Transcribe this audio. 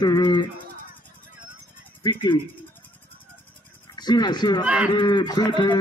हुए विकी शिवा शिवा और ये।